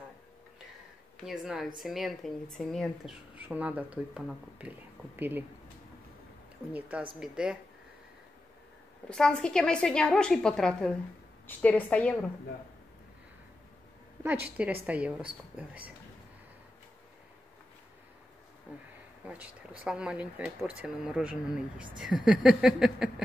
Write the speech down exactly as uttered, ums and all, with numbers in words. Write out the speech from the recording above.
Не знаю, цементы, не цементы, что надо, то и понакупили. Купили унитаз, биде. Руслан, скільки ми сьогодні грошей потратили? чотириста євро? Да. На чотириста євро скупилися. Бачите, Руслан маленькими порціями мороженое не їсть.